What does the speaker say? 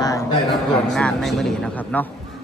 ร่วมงานในมื้อนี้นะครับเนาะ